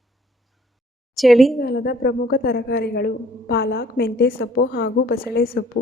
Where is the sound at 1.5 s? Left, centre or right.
Left.